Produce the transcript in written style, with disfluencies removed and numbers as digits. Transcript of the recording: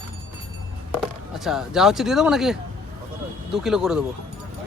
আচ্ছা, যা হচ্ছে দিয়ে দেবো নাকি 2 কিলো করে দেবো?